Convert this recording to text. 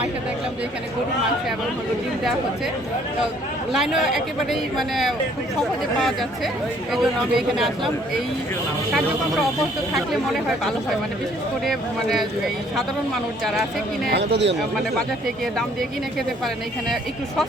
এসে দেখলাম যে এখানে গরুর মাংস এবং হলো ডিম দেওয়া হচ্ছে। তো লাইনও একেবারেই মানে খুব সহজে পাওয়া যাচ্ছে, এই জন্য আমি এখানে আসলাম। এই কার্যক্রমটা অব্যাহত থাকলে মনে হয় ভালো হয়, মানে বিশেষ করে মানে এই সাধারণ মানুষ যারা আছে কিনে মানে বাজার থেকে দাম দিয়ে কিনে খেতে পারেন, এখানে একটু সস্তা।